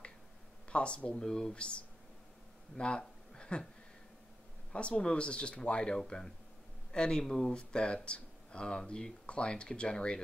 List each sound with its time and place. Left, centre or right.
0.7 s speech: left
2.8 s a sound: centre
4.7 s speech: left
7.5 s speech: centre